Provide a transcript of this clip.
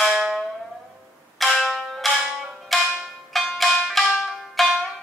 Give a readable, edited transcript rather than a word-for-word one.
(no speech)